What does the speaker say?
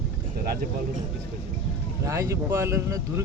ರಾಜ್ಯಪಾಲರು ನೋಟಿಸ್ ಕಳಿಸಿದ್ರು. ರಾಜ್ಯಪಾಲರನ್ನ.